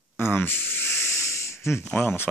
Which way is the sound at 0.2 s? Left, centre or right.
Left.